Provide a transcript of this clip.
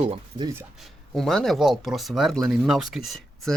Вам. Дивіться, у мене вал просвердлений навскрізь. Це